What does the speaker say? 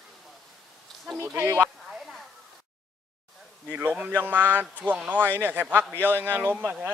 ถ้ามีใคร นี่ลมยังมาช่วงน้อยเนี่ยแค่พักเดียวเองนะลมอะ